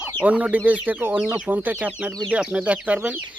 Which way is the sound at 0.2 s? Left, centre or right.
Right.